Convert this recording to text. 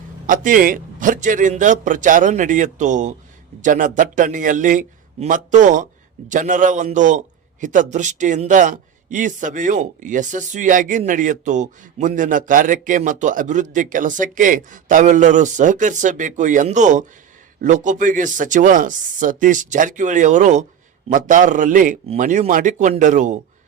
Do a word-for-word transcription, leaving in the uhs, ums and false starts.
ಅತಿ ಭರ್ಜರಿಯಿಂದ ಪ್ರಚಾರ ನಡೆಯಿತು. ಜನದಟ್ಟಣೆಯಲ್ಲಿ ಮತ್ತು ಜನರ ಒಂದು ಹಿತದೃಷ್ಟಿಯಿಂದ ಈ ಸಭೆಯು ಯಶಸ್ವಿಯಾಗಿ ನಡೆಯಿತು. ಮುಂದಿನ ಕಾರ್ಯಕ್ಕೆ ಮತ್ತು ಅಭಿವೃದ್ಧಿ ಕೆಲಸಕ್ಕೆ ತಾವೆಲ್ಲರೂ ಸಹಕರಿಸಬೇಕು ಎಂದು ಲೋಕೋಪಯೋಗಿ ಸಚಿವ ಸತೀಶ್ ಜಾರಕಿಹೊಳಿ ಅವರು ಮತದಾರರಲ್ಲಿ ಮನವಿ ಮಾಡಿಕೊಂಡರು.